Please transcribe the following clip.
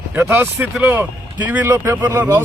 యథాస్థితిలో టీవీలో పేపర్లో.